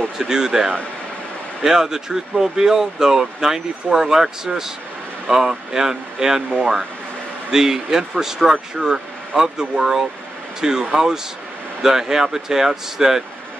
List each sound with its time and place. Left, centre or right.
0.2 s speech: right
7.5 s speech: centre